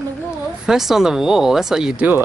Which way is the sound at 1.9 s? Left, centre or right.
Right.